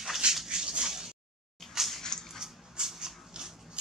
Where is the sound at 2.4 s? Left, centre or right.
Centre.